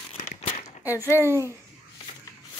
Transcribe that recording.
Efendim.